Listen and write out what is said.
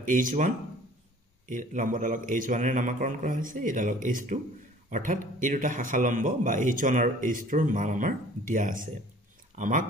H1, এই লম্বডালক H1ৰে নামাকৰণ কৰা হৈছে, এইডালক H2। অৰ্থাৎ এই দুটা শাখা লম্ব বা H1 আৰু H2ৰ মান আমাৰ দিয়া আছে। আমাক।